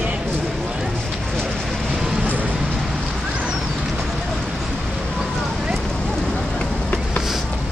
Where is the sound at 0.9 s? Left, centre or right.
Centre.